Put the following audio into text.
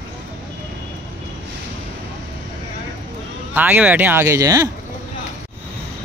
आगे बैठे हैं, आगे जो हैं।